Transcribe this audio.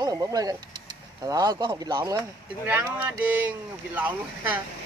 Rồi bóng lên. Trời ơi, có hột vịt lộn nữa. Trứng rắn điên, hột vịt lộn.